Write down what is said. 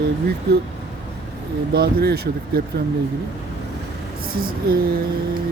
Büyük bir badire yaşadık depremle ilgili. Siz